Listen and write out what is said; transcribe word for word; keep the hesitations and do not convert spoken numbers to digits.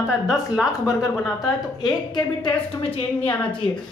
है, दस लाख बर्गर बनाता है, तो एक के भी टेस्ट में चेंज नहीं आना चाहिए।